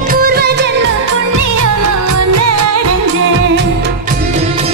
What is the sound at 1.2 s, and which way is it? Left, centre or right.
Music, right.